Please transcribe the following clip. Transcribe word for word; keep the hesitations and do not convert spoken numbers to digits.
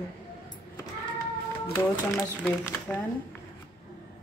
दो चम्मच बेसन।